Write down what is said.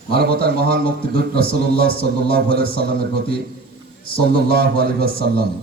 মানবতার মহান মুক্তিদূত রাসূলুল্লাহ সাল্লাল্লাহু আলাইহি সাল্লামের প্রতি সাল্লাল্লাহু আলাইহি ওয়াসাল্লাম।